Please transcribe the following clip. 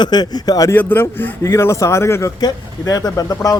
അടിയന്തരം ഇങ്ങനെയുള്ള സാധനങ്ങൾക്കൊക്കെ ഇദ്ദേഹത്തെ ബന്ധപ്പെടാവുന്ന.